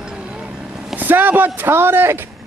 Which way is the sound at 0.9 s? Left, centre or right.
Right.